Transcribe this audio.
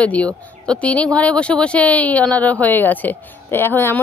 দিও। তো তিনি ঘরে বসে বসেই ওনার হয়ে গেছে। তো এখন এমন।